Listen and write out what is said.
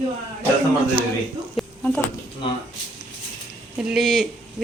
ಕೆಲಸ ಮಾಡ್ತಿದ್ದೀವಿ. ಅಂತ ಇಲ್ಲಿ.